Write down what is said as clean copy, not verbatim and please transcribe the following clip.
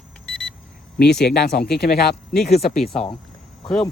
มีเสียงดัง 2 คลิกใช่ไหมครับ นี่คือ speed 2 เพิ่ม